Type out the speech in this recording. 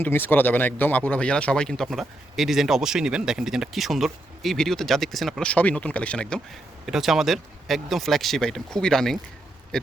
কিন্তু মিস করা যাবে না একদম। আপুরা ভাইয়ারা সবাই কিন্তু আপনারা এই ডিজাইনটা অবশ্যই নেবেন। দেখেন ডিজাইনটা কি সুন্দর। এই ভিডিওতে যা দেখতেছেন আপনারা সবই নতুন কালেকশন একদম। এটা হচ্ছে আমাদের একদম ফ্ল্যাগশিপ আইটেম, খুবই রানিং।